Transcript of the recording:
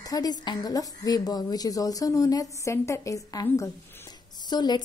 Third is angle of Wiberg, which is also known as center edge angle. So let's